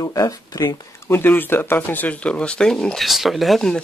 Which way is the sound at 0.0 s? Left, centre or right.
Left.